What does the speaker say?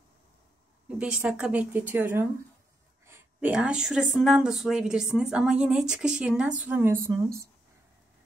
5 dakika bekletiyorum. Veya şurasından da sulayabilirsiniz ama yine çıkış yerinden sulamıyorsunuz.